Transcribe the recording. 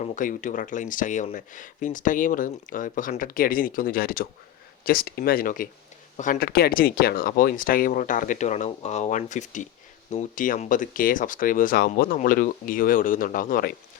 പ്രമുഖ യൂട്യൂബറായിട്ടുള്ള ഇൻസ്റ്റാ ഗെയിമറിനെ. അപ്പോൾ insta gamer ഇപ്പോൾ 100K അടിച്ച് നിൽക്കുമെന്ന് വിചാരിച്ചോ, just imagine. Okay, ഇപ്പോൾ 100K അടിച്ച് നിൽക്കുകയാണ്. അപ്പോൾ insta gamer target പറയണം 150, 150K subscribers ആകുമ്പോൾ നമ്മളൊരു ഗീവ് അവേ കൊടുക്കുന്നുണ്ടാവും എന്ന് പറയും.